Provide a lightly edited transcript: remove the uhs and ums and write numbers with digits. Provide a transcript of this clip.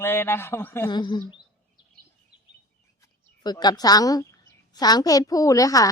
เลยนะครับ ฝึกกับช้าง ช้างเพศผู้เลยค่ะ